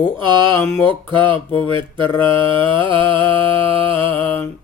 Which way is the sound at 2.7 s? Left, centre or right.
Centre.